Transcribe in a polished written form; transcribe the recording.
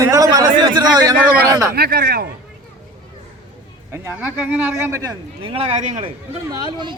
നിങ്ങൾ മനസ്സിൽ വെച്ചിരുന്നാൽ മതി, ഞങ്ങളോട് പറയണ്ട. ഞങ്ങൾക്കറിയാവോ? ഞങ്ങൾക്ക് എങ്ങനെ അറിയാൻ പറ്റും നിങ്ങളെ കാര്യങ്ങള്?